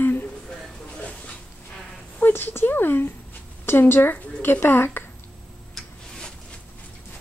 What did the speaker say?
What you doing? Ginger, get back.